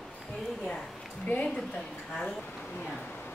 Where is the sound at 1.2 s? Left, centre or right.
Left.